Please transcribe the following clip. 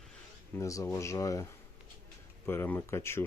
Не заважає перемикачу.